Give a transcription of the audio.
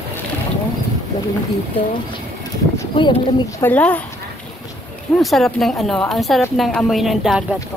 Oh, galing dito. Uy, ang lamig pala. Ang sarap ng ano, ang sarap ng amoy ng dagat.